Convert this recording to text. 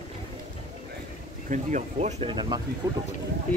Sie können sich auch vorstellen, dann mache ich ein Foto von Ihnen.